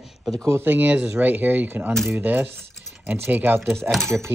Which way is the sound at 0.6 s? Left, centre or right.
Right.